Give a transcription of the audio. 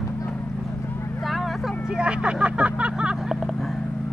Chào, xong chị ạ.